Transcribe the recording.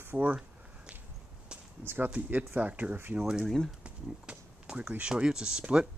Before. It's got the it factor, if you know what I mean. Quickly show you. It's a split.